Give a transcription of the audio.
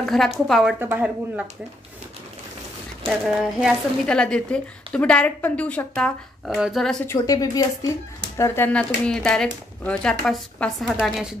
घरात खूप आवडतं, बाहेर ऊन लागते. तर हे असं मी त्याला देते. तुम्ही डायरेक्ट पण देऊ शकता. जर असे छोटे बेबी असतील तर त्यांना तुम्ही डायरेक्ट 4-5, 5-6 दाणे असे.